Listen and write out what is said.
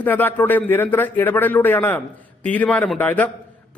നേതാക്കളുടെയും നിരന്തര ഇടപെടലിലൂടെയാണ് തീരുമാനമുണ്ടായത്.